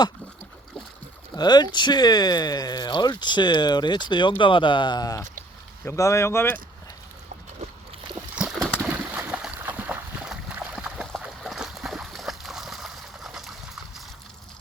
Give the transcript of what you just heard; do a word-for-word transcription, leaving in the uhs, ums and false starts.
옳지, 옳지. 우리 해치도 용감하다. 용감해, 용감해.